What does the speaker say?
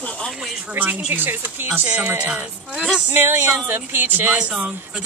Will always remind We're taking pictures of peaches. Of summertime. Millions of peaches.